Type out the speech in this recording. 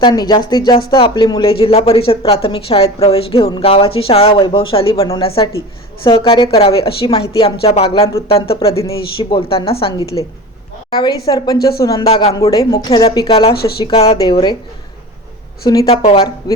त्यांनी जास्तीत जास्त आपली मुले जिल्हा परिषद प्राथमिक शाळेत प्रवेश घेऊन गावाची शाळा वैभवशाली बनवण्यासाठी सहकार्य करावे, अशी माहिती आमच्या बागलाण वृत्तांत प्रतिनिधीशी बोलताना सांगितले. यावेळी सरपंच सुनंदा गांगुडे, मुख्याध्यापिका शशिकला देवरे, सुनीता पवार.